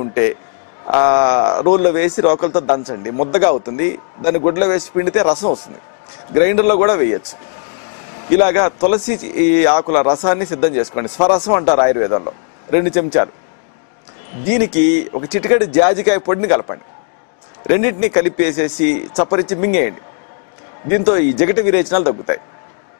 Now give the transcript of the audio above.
ఉంటే రోల్లో వేసి రోకలతో దంచండి, ముద్దగా అవుతుంది. దాన్ని గుడ్లో వేసి పిండితే రసం వస్తుంది. గ్రైండర్లో కూడా వేయచ్చు. ఇలాగా తులసి ఈ ఆకుల రసాన్ని సిద్ధం చేసుకోండి. స్వరసం అంటారు ఆయుర్వేదంలో. 2 చెంచాలు. దీనికి ఒక చిటికెడు జాజికాయ పొడిని కలపండి. రెండింటిని కలిపేసేసి చప్పరించి మింగేయండి. దీంతో ఈ జిగట విరేచనాలు తగ్గుతాయి.